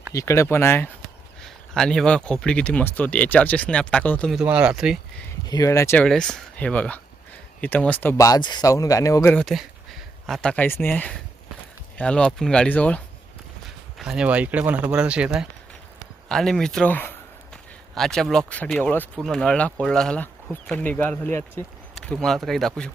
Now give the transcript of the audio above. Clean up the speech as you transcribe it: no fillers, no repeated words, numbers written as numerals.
इकडे पण आहे. आणि हे बघा, खोपडी किती मस्त होती. याच्यावरचे स्नॅप टाकत होतो मी तुम्हाला रात्री हिवाळ्याच्या वेळेस. हे बघा, इथं मस्त बाज साऊंड गाणे वगैरे होते. आता काहीच नाही आहे. हे आलो आपण गाडीजवळ. आणि बा, इकडे पण हरभऱ्याचं शेत आहे. आणि मित्र, आजच्या ब्लॉगसाठी एवढंच. पूर्ण नळला कोरडा झाला. खूप थंडी गार झाली आजची. तुम्हाला तर काही दाखवू शकतो.